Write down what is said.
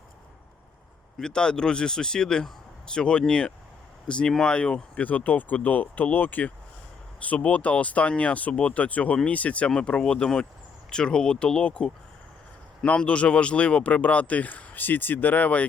Вітаю, друзі, сусіди. Сьогодні знімаю підготовку до толоки. Субота, остання субота цього місяця. Ми проводимо чергову толоку. Нам дуже важливо прибрати всі ці дерева,